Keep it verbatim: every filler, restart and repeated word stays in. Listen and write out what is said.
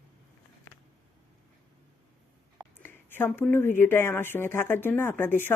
সম্পূর্ণ ভিডিওটাই আমার সঙ্গে থাকার জন্য আপনাদের।